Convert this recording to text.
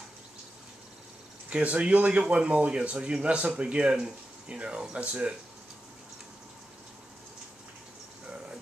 Okay, so you only get one mulligan, so if you mess up again, you know, that's it. I